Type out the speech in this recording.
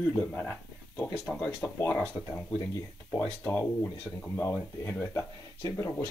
Kylmänä. Mutta oikeastaan kaikista parasta tämä on kuitenkin, että paistaa uunissa, niin kuin mä olen tehnyt, että sen verran voisin.